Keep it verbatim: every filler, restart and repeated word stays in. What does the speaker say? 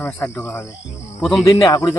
ষাট টাকা হবে প্রথম দিন না আকুড়ি।